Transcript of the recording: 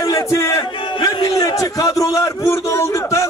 Devleti ve milliyetçi kadrolar burada olduktan